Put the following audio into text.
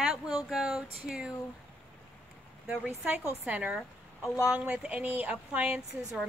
That will go to the recycle center along with any appliances or